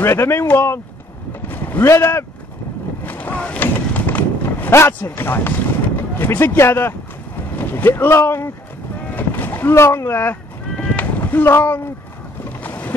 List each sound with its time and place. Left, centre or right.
0.0 s speech: left
1.5 s vehicle: left
1.9 s speech: left
3.1 s boat: left
3.3 s a sound: left
3.6 s a sound: left
4.7 s speech: left
9.1 s boat: left
9.8 s speech: left
10.8 s a sound: left
11.4 s speech: left
12.4 s boat: left